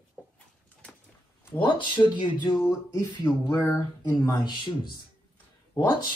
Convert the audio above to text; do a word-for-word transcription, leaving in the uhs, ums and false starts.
What should you do if you were in my shoes? What?